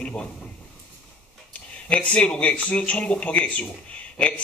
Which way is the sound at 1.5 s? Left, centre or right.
Left.